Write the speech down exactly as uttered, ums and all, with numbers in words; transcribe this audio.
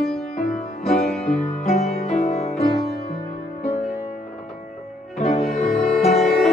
(no speech)